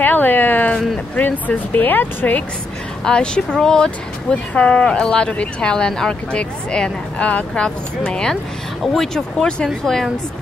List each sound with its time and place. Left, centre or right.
0.0 s speech: left
3.1 s speech: centre